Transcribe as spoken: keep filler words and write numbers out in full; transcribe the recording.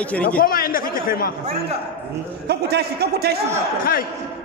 Ka koma inda kake kai ma. Ka ku tashi, ka ku tashi. Kai.